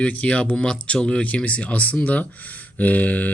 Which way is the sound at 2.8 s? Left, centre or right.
Left.